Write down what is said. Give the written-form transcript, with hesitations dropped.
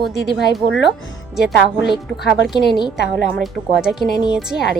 দিদিভাই বলল যে তাহলে একটু খাবার কিনে নিই, তাহলে আমরা একটু গজা কিনে নিয়েছি। আর